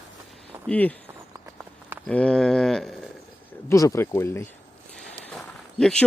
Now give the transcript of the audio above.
І дуже прикольний. Якщо